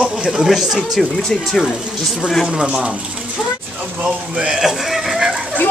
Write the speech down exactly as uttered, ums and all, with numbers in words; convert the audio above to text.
Let me just take two. Let me take two, just to bring it home to my mom. A bubble bath.